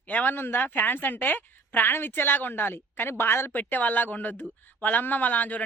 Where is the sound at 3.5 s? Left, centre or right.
Left.